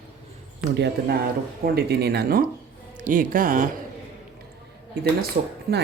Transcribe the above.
ನೋಡಿ, ಅದನ್ನು ರುಬ್ಕೊಂಡಿದ್ದೀನಿ ನಾನು. ಈಗ ಇದನ್ನು ಸೊಪ್ಪನ್ನ.